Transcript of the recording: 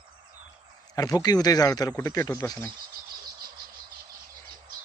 अरे फुकी होते जाळ तर कुठे पेटवत बसा नाही.